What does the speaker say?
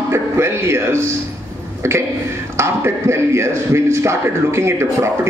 After 12 years, okay, after 12 years, when you started looking at the property